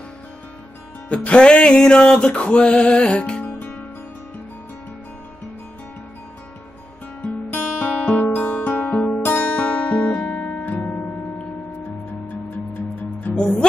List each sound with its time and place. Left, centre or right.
1.0 s music: left
3.4 s music: left
7.5 s music: left
13.4 s music: centre